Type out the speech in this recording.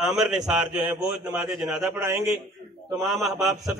आमिर निसार जो है वो नमाज जनाजा पढ़ाएंगे। तमाम अहबाब।